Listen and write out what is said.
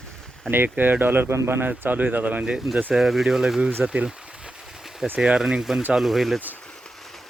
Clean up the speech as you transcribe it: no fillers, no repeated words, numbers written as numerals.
आणि एक डॉलर पण बनायला चालू आहेत आता. म्हणजे जसं व्हिडिओला व्ह्यूज जातील तसे अर्निंग पण चालू होईलच.